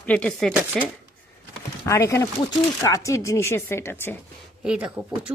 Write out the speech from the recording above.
প্লেটের সেট আছে। আর এখানে প্রচুর কাচের জিনিসের সেট আছে। এই দেখো প্রচুর।